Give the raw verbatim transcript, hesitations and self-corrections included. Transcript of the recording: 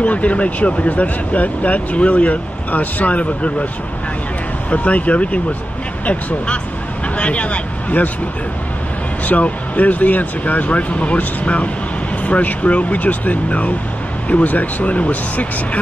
Wanted to make sure because that's that that's really a, a sign of a good restaurant. Oh, yeah. But thank you. Everything was excellent. Awesome. I'm glad y'all liked it. Yes, we did. So there's the answer, guys, right from the horse's mouth. Fresh grilled. We just didn't know. It was excellent. It was six.